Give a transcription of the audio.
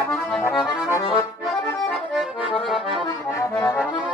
(no speech)